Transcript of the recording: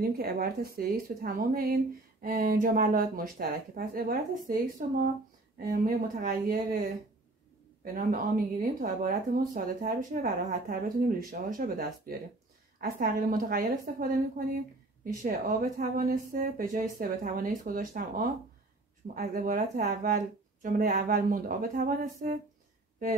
که عبارت 3x تو تمام این جملات مشترکه. پس عبارت 3x رو ما یه متغیر به نام a می‌گیریم تا عبارتمون ساده تر بشه و راحت تر بتونیم ریشه هاش رو به دست بیاریم. از تغییر متغیر استفاده می‌کنیم. می‌شه a به توان 3، به جای 3 به توان x گذاشتم a. از عبارت اول، جمله اول موند a به توان 3. به.